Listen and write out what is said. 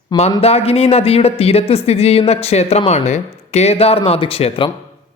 മന്ദാകിനി നദിയുടെ തീരത്ത് സ്ഥിതി ചെയ്യുന്ന ക്ഷേത്രമാണ് കേദാർനാഥ് ക്ഷേത്രം.